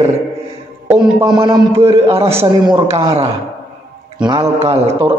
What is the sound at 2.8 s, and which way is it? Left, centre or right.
A man's voice, right.